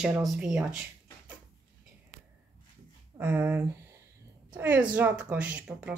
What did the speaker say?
Się rozwijać. To jest rzadkość po prostu.